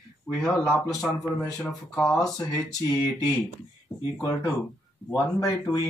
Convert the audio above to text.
We have Laplace transformation of cos hat equal to 1 by 2.